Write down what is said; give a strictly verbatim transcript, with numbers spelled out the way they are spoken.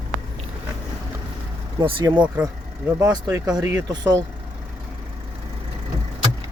У нас є мокра вебасто, яка гріє тосол.